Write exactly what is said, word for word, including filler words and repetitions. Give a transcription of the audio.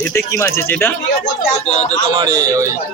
এতে কি মাছ আছে এটা? এটা আছে তোমার এ ওই।